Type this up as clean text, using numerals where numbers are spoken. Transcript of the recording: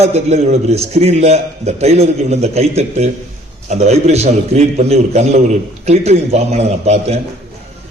தேட்டரில் இவ்வளோ பெரிய ஸ்க்ரீனில் இந்த ட்ரெய்லருக்கு விழுந்த கைத்தட்டு, அந்த வைப்ரேஷன் அவர் கிரியேட் பண்ணி ஒரு கண்ணில் ஒரு கிளிட்டரிங் ஃபார்ம் ஆனதை நான் பார்த்தேன்.